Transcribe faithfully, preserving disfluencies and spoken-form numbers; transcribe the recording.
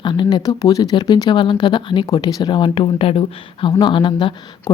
అనన్యతో పూజ జరిపించే వాళ్ళం కదా అని కోటేశ్వరరావు అంటూ ఉంటాడు. అవును ఆనంద.